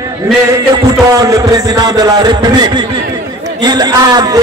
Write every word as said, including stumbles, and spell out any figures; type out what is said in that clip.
Mais écoutons le président de la République. Il a.